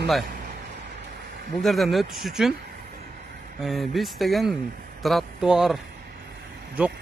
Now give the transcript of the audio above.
Мындай, бул жерден өтүш үчүн биз деген тротуар жок.